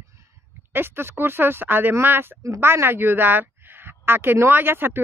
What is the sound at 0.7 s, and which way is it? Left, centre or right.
A woman's voice, right.